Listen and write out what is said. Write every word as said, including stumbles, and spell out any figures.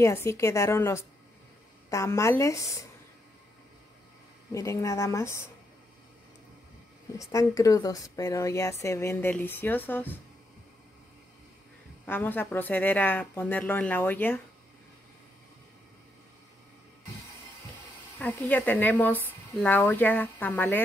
Y así quedaron los tamales. Miren nada más. Están crudos, pero ya se ven deliciosos. Vamos a proceder a ponerlo en la olla. Aquí ya tenemos la olla tamalera.